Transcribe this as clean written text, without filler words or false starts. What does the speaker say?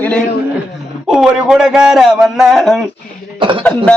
ఓరి కొడకా రామన్నా.